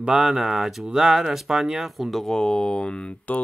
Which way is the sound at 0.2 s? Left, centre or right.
Centre.